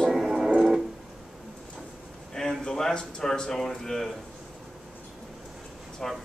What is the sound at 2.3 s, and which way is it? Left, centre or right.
Speech, centre.